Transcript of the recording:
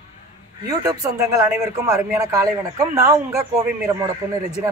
YouTube சொந்தங்கள் அனைவருக்கும் அருமையான காலை வணக்கம். நான் உங்கள் கோவை மீரமோட பொண்ணு ரெஜினா.